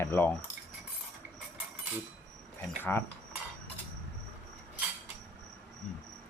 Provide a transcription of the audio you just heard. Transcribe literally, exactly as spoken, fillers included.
ผ่นรอง แผ่นคาร์ด